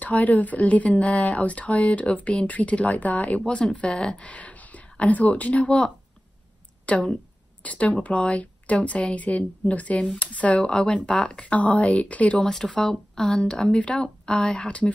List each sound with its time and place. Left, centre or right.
0.0 s speech: left
3.4 s speech: left
4.3 s a sound: left
4.8 s speech: left
6.9 s speech: left
10.6 s speech: left
11.5 s speech: left
12.4 s speech: centre